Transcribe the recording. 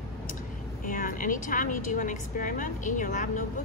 And anytime you do an experiment in your lab notebook,